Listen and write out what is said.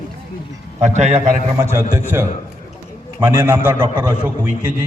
आजच्या या कार्यक्रमाचे अध्यक्ष माननीय नामदार डॉक्टर अशोक उईकेजी.